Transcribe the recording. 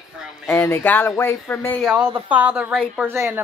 And they got away from me, all the father rapers and the